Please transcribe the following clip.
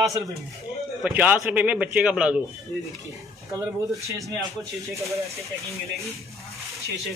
50 रुपये में। 50 रुपये में बच्चे का प्लाजो। ये देखिए कलर बहुत अच्छे हैं इसमें, आपको 6-6 कलर ऐसे पैकिंग मिलेगी, 6-6।